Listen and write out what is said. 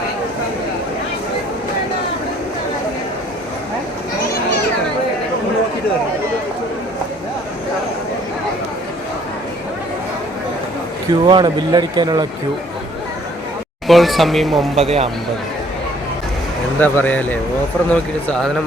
Q ആണ്, ബില്ലടിക്കാനുള്ള Q. ഇപ്പോൾ സമയം 9:50. എന്താ പറയാല്ലേ, ഓഫർ നോക്കിയിട്ട് സാധനം.